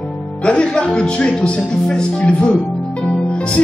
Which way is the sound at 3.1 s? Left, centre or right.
Centre.